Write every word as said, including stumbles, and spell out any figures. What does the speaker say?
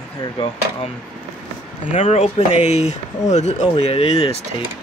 There we go. Um, I never opened a, oh, oh yeah, it is tape.